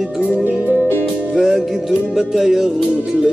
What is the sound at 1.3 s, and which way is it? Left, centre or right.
Music, centre.